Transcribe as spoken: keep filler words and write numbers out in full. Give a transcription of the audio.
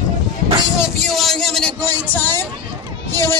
We hope you are having a great time here.